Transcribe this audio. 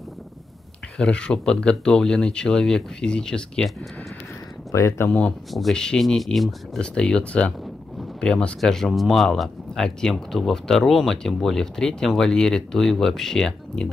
Хорошо подготовленный человек физически, поэтому угощений им достается, прямо скажем, мало. А тем, кто во втором, а тем более в третьем вольере, то и вообще не.